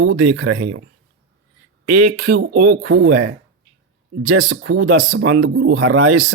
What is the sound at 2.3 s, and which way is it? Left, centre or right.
Speech, right.